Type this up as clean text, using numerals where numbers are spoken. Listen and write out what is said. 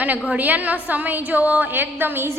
અને ઘડિયાળનો સમય જોવો, એકદમ ઇઝી.